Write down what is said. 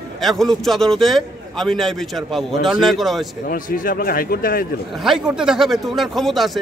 এখন উচ্চ আদালতে আমি ন্যায় বিচার পাবো। এটা অন্যায় করা হয়েছে। আপনাকে হাইকোর্ট দেখাই দিল? হাইকোর্টে দেখাবে তো, ওনার ক্ষমতা আছে।